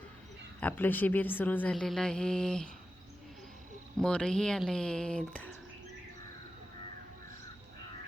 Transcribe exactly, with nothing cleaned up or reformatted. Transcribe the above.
आपलं शिबिर सुरू झालेलं आहे. मोरही आलेत.